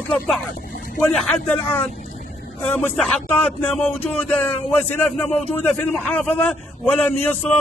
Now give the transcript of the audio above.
13، ولحد الآن مستحقاتنا موجودة وسلفنا موجودة في المحافظة ولم يصرف.